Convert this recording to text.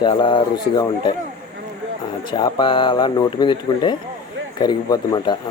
చాలా రుచిగా ఉంటాయి. ఆ చేప అలా నోటి మీద పెట్టుకుంటే కరిగిపోద్ది అన్నమాట.